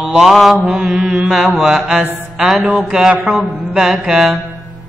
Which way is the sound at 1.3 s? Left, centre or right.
Centre.